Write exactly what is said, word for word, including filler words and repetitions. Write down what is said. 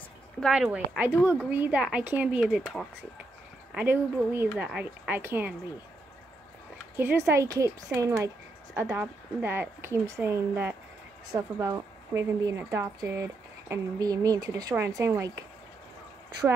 By the way, I do agree that I can be a bit toxic. I do believe that I, I can be. He just that he keeps saying like adopt that keeps saying that stuff about Raven being adopted and being mean to Destroyer and saying like try.